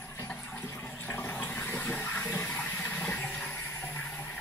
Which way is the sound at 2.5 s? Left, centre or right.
Centre.